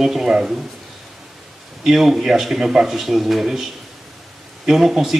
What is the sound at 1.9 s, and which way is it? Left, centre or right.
Speech, centre.